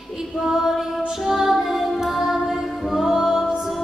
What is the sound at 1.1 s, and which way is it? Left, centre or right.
Music, centre.